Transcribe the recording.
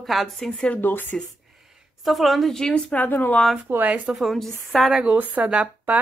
Sem ser doces. Estou falando de um inspirado no Love Chloé, estou falando de Saragossa da